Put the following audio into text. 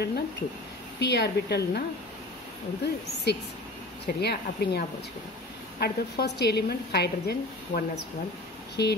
2, B ஆர்பிட்டல்னா வந்து 6. சரியா? அப்படி ஞாபகம் வச்சுக்கணும். அடுத்து first element hydrogen 1s1.